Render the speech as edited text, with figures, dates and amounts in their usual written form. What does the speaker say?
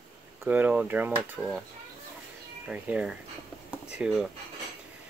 Good old Dremel tool right here to